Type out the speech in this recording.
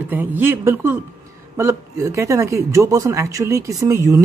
हैं। ये बिल्कुल मतलब कहते हैं ना कि जो पर्सन एक्चुअली किसी में यूनिक।